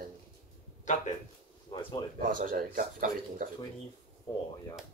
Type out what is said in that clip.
Guard 10? No, it's more than that. Oh, sorry, guard 15, guard 15. 24, yeah.